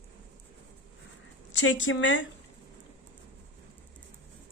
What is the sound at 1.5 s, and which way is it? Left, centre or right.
Speech, left.